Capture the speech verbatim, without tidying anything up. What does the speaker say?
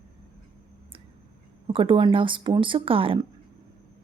ఒక two and half spoons కారం.